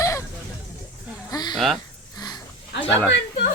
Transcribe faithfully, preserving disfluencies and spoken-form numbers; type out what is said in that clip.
हा, चला.